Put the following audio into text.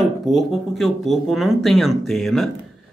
O Purple, porque o Purple não tem antena.